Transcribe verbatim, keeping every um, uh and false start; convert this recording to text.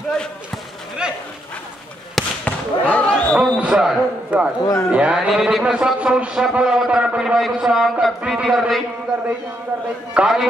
यहाँनिर देख्न सक्छौँ सफल अवतरण पनि भएको छ। अङ्क वृद्धि गर्दै काली।